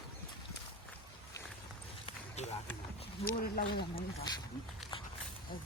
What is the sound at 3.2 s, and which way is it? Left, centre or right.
Speech, left.